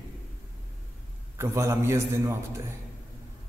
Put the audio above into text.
Cândva la miez de noapte.